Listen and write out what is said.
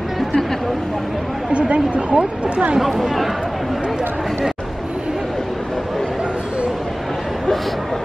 Is het denk ik te groot of te klein?